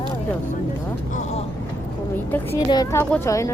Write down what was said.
앞에 왔습니다. 그러면 이 택시를 타고 저희는.